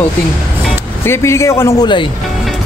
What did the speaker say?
Outing. Sige, pili kayo kung anong kulay.